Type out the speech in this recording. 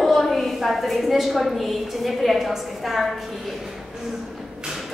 Úlohy patrí zneškodniť nepriateľské tanky.